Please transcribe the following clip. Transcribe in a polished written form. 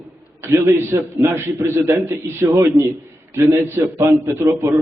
Клялися наші президенти, і сьогодні клянеться пан Петро Порошенко.